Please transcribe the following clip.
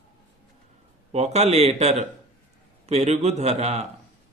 1 litre పెరుగు ధర.